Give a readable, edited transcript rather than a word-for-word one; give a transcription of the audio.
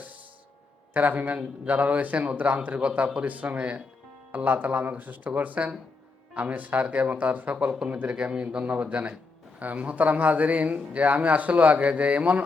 থেরাপিম্যান যারা রয়েছেন ওদের আন্তরিকতা পরিশ্রমে আল্লাহ তাআলা আমাকে সুস্থ করছেন। আমি স্যারকে এবং তার সকল কর্মীদেরকে আমি ধন্যবাদ জানাই। মোহতারাম হাজিরিন, যে আমি আসলে আগে যে এমন